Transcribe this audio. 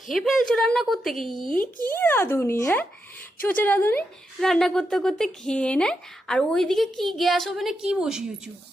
খেয়ে ফেলছো রান্না করতে গিয়ে? কি রাঁধুনি, হ্যাঁ, ছোচে রাঁধুনি রান্না করতে করতে খেয়ে নেয়। আর ওইদিকে কি গ্যাস ওভেনে কি বসিয়েছো?